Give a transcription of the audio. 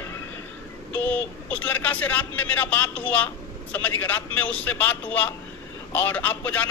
तो उस लड़का से रात में मेरा बात हुआ, समझ गए, रात में उससे बात हुआ और आपको जान।